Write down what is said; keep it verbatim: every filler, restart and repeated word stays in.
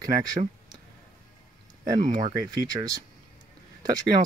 Connection, and more great features. Touchscreen.